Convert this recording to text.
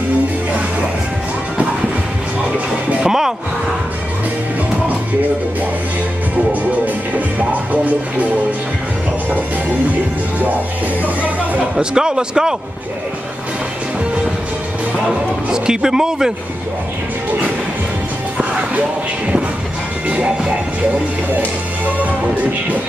Come on. They're the ones who are willing to knock on the doors of complete exhaustion. Let's go, let's go. Let's keep it moving. Exhaustion is at that very point where it's just